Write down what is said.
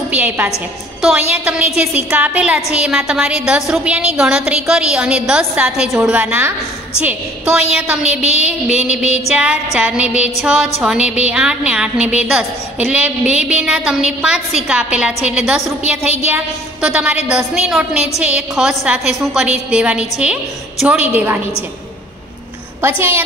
રૂપિયા આપ્યા છે. તો અહીંયા તમને જે સિક્કા આપેલા છે એમાં તમારે 10 રૂપિયાની ગણતરી કરી અને 10 સાથે જોડવાના છે. તો અહીંયા તમને 2, 2 ને 2 4, 4 ને 2 6, 6 ને 2 8 ને 8 ને 2 10, એટલે બે બેના તમને 5 સિક્કા આપેલા છે, એટલે 10 રૂપિયા થઈ ગયા. તો તમારે 10ની નોટને છે એ ખ સાથે શું કરી દેવાની છે? જોડી દેવાની છે. પછી અહીંયા